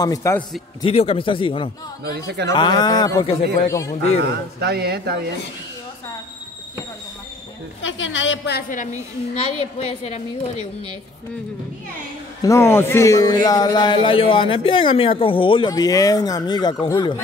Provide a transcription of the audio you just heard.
Amistad sí. Sí dijo que amistad sí, ¿o no? No, dice que no. Ah, porque se puede confundir. Ah, está bien, está bien. Sí, o sea, quiero algo más con él. Es que nadie puede ser amigo de un ex. No, sí, la Johanna es bien amiga con Julio, bien amiga con Julio.